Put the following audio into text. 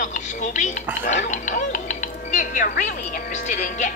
Uncle Scooby? I don't know. If you're really interested in getting